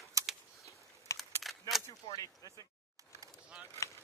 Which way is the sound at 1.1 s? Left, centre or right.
Left.